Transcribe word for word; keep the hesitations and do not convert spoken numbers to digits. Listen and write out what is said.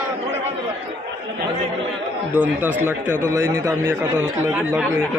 दोन तास लागते आता लाईनीत, आम्ही एका तासात लग लग.